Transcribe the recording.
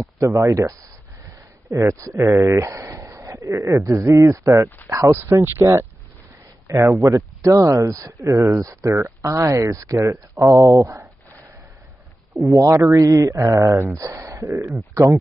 Conjunctivitis. It's a disease that house finch get, and what it does is their eyes get all watery and